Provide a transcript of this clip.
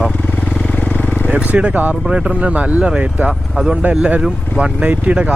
FCയുടെ കാർബറേറ്ററിന് നല്ല റേറ്റാണ്. അതുകൊണ്ട് എല്ലാവരും 180യുടെ.